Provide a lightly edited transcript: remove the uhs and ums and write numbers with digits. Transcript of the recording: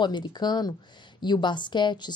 Americano e o basquete.